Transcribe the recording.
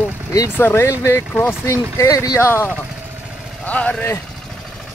It's a railway crossing area. আরে।